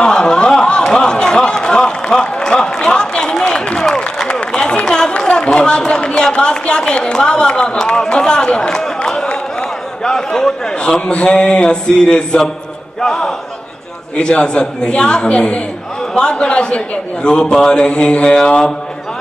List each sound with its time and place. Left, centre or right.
0.0 s a sound: centre
4.3 s run: left
5.1 s a man's voice: left
9.0 s a sound: centre
11.0 s a man's voice: left; by 13.3 s centre
14.1 s a man's voice: left